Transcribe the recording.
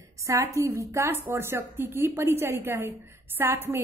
साथ ही विकास और शक्ति की परिचारिका है। साथ में।